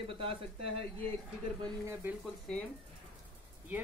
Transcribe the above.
बता सकता है ये एक फिगर बनी है बिल्कुल सेम। ये।